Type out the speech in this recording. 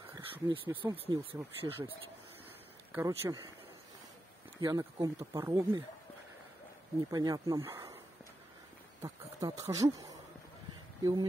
Хорошо, мне сегодня сон снился, вообще жесть. Короче, я на каком-то пароме непонятном так как-то отхожу, и у меня